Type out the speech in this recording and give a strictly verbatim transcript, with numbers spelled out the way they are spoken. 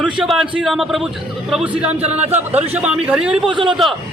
धनुष्यबाण श्रीराम प्रभू प्रभू श्रीरामचरणाचा धनुष्यबाण आम्ही घरी घरी पोहोचवलं होतं.